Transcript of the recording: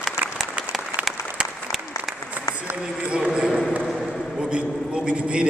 And sincerely, we hope that we'll be competing.